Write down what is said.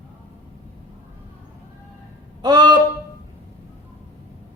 Up.